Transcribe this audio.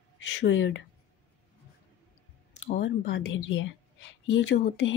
श्वेड और बाधिर्य, ये जो होते हैं।